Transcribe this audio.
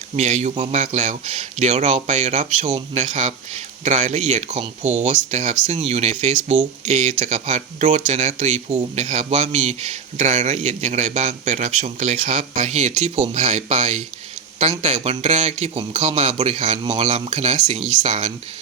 มีอายุมากๆแล้ว เดี๋ยวเราไปรับชมนะครับ รายละเอียดของโพสต์นะครับ ซึ่งอยู่ใน Facebook เอจักรพัฒน์โรจนตรีภูมินะครับ ว่ามีรายละเอียดอย่างไรบ้างไปรับชมกันเลยครับสาเหตุที่ผมหายไป ตั้งแต่วันแรกที่ผมเข้ามาบริหารหมอลำคณะเสียงอีสาน